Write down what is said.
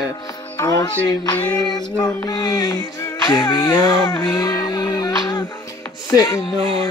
All she needs for me, give me on me. Sitting on.